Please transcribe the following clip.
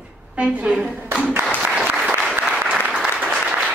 Thank you.